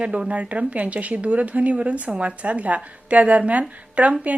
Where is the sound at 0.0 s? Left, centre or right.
Right.